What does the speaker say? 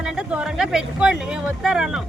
అంటే దూరంగా పెట్టుకోండి, మేము వస్తారన్నాం.